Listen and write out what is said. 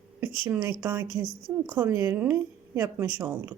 3 ilmek daha kestim. Kol yerini yapmış olduk.